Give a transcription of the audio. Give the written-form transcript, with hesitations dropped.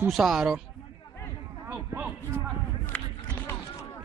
Fusaro.